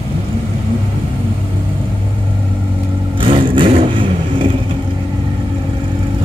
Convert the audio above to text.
(no speech)